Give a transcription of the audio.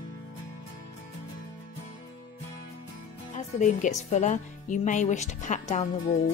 As the loom gets fuller, you may wish to pat down the wool.